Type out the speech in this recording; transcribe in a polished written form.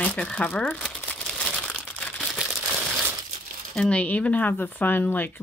Make a cover. And they even have the fun, like,